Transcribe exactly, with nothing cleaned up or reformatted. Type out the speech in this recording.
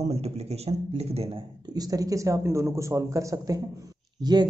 Multiplication लिख देना है। तो इस तरीके से आप इन दोनों को सॉल्व कर सकते हैं। ये।